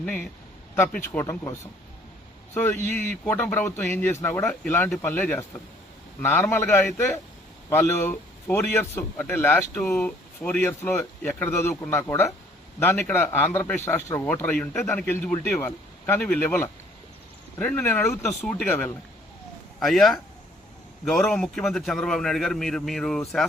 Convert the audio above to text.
తప్పించుకోవటం కోసం. సో ఈ కూటమి ప్రభుత్వం ఏం చేసినా కూడా ఇలాంటి పనులే చేస్తుంది. నార్మల్గా అయితే వాళ్ళు 4 ఇయర్స్ అంటే లాస్ట్ 4 ఇయర్స్లో ఎక్కడ చదువుకున్నా కూడా దాన్ని ఇక్కడ ఆంధ్రప్రదేశ్ రాష్ట్ర ఓటర్ అయ్యి ఉంటే దానికి ఎలిజిబిలిటీ ఇవ్వాలి, కానీ వీళ్ళు ఇవ్వాల. రెండు, నేను అడుగుతున్న సూటిగా వెళ్ళని, అయ్యా గౌరవ ముఖ్యమంత్రి చంద్రబాబు నాయుడు గారు, మీరు.